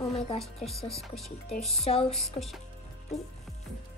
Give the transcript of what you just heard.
Oh my gosh, they're so squishy. They're so squishy. Ooh.